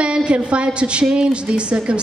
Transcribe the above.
Man can fight to change these circumstances.